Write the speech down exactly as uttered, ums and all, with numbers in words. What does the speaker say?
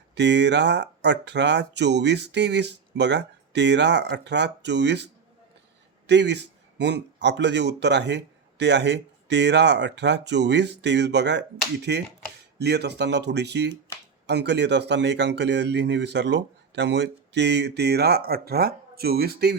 तेरा अठरा चोवीस तेवीस. बघा, तेरा अठरा चोवीस तेवीस. म्हणून आपलं जे उत्तर आहे ते आहे तेरा अठरा चोवीस तेवीस. बघा, इथे लिहित असताना थोडीशी अंक लिहित असताना एक अंक लिहिणे विसरलो, त्यामुळे ते तेरा अठरा चोवीस तेवीस.